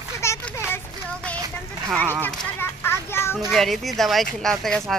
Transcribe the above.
देखो बेहोश भी हो गए एकदम से, पता नहीं हाँ चक्कर आ गया होगा। नू कह रही थी दवाई खिलाते के साथ।